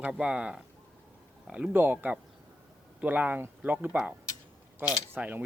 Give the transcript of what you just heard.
ครับว่า ลูกดอกกับ ตัวรางล็อกหรือเปล่า ก็ใส่ลงไป